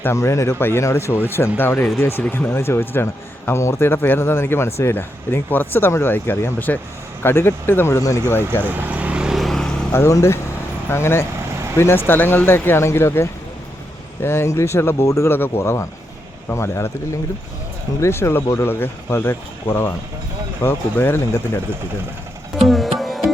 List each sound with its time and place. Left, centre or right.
0.0 s speech: left
7.9 s speech: left
8.6 s vehicle: right; by 9.6 s centre
9.9 s speech: left
18.0 s speech: left
22.5 s music: centre